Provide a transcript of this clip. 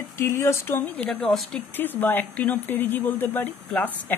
টিলিওস্টোমি, যেটাকে অস্টিকথিস বা অ্যাক্টিনোপটেরিজি বলতে পারি, ক্লাস।